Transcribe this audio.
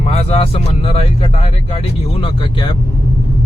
माझं असं म्हणणं राहील का डायरेक्ट गाडी घेऊ नका कॅब.